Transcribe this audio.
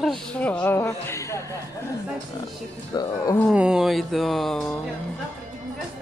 Хорошо. Ой, да.